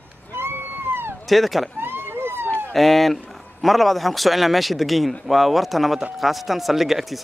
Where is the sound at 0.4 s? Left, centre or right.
Right.